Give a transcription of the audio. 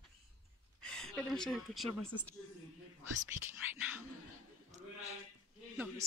Wait, let me show you a picture of my sister. Who's speaking right now? No, who's